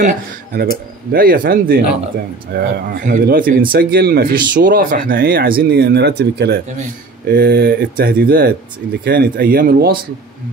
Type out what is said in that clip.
لا يا فندم، إحنا دلوقتي بنسجل مفيش صوره، فإحنا إيه عايزين نرتب الكلام. تمام. التهديدات اللي كانت أيام الوصل.